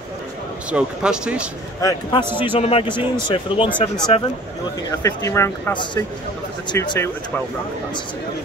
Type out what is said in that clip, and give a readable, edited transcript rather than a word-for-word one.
So capacities? Capacities on the magazine, so for the 177, you're looking at a 15 round capacity, and for the 22, a 12 round capacity.